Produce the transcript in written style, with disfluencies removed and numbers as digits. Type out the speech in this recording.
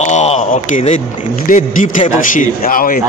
Oh, okay, that deep type of shit. Awe.